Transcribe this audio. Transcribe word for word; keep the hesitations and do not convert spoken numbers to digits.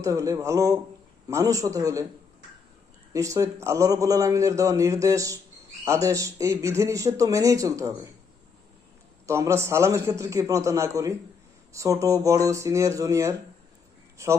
হলে, ভালো মানুষ হতে হলে নিশ্চয়ই আল্লাহ রবুল আলমিনের দেওয়া নির্দেশ, আদেশ, এই বিধিনিষেধ তো মেনেই চলতে হবে। তো আমরা সালামের ক্ষেত্রে কৃপণতা না করি, ছোট বড়, সিনিয়র জুনিয়র। সব।